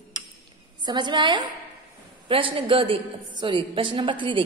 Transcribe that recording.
समझ में आया? प्रश्न ग देख, सॉरी प्रश्न नंबर 3 देख।